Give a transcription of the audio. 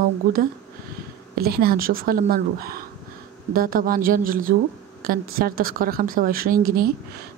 موجودة اللي إحنا هنشوفها لما نروح. ده طبعا Jungle Zoo، كانت سعر التذكرة 25 جنيه.